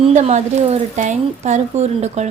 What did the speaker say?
இந்த மாதிரி ஒரு டைம் பருப்பு உருண்டை குழம்பு.